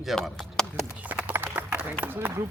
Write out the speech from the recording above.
Jai Maharashtra.